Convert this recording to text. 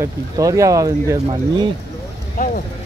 Pepitoria va a vender maní.